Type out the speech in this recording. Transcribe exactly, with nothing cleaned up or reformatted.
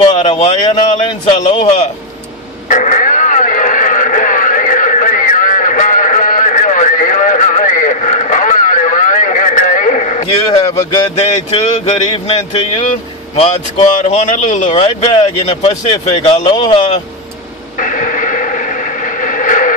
Hawaiian Islands, aloha. You have a good day too. Good evening to you. Mod Squad Honolulu, right back in the Pacific. Aloha.